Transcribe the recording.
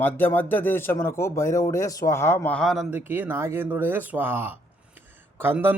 మధ్య మధ్య దేశమునకు భైరవుడే స్వాహ. మహానందికి నాగేంద్రుడే స్వాహ.